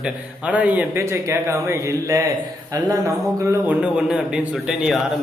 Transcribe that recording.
ஆனா நீ என் பேச்சை கேட்காம இல்லை எல்லாம் நமக்குள்ள ஒண்ணு ஒண்ணு அப்படின்னு சொல்லிட்டு நீ.